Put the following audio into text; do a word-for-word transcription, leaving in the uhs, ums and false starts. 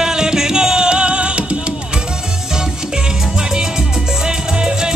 Le pegó. Y fue allí se reveló.